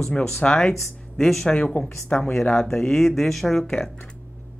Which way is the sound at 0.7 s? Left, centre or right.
Centre.